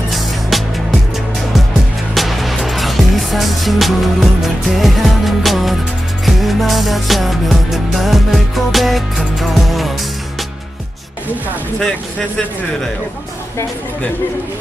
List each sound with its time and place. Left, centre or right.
0.1 s music: centre
2.1 s music: centre